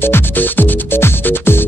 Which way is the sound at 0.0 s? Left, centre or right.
Left.